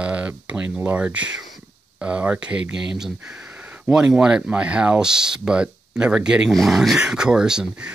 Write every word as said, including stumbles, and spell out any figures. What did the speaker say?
Uh, playing the large uh, arcade games and wanting one at my house, but never getting one, of course. And